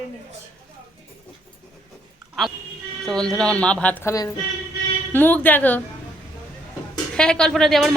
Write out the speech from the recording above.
তো বন্ধুরা, আমার মা ভাত খাবে, মুখ দেখো। হ্যাঁ কল্পনা দিয়ে আমার।